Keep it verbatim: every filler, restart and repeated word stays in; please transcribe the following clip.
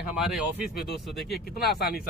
हमारे ऑफिस में दोस्तों देखिए कितना आसानी से।